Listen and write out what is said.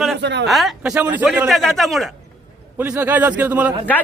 हा? कशामुळे निषेध पोलीसच्या जातामुळं. पोलिसांना काय जाच केलं तुम्हाला? काय?